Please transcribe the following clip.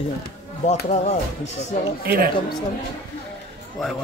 Batır ağa, Ina. Voy.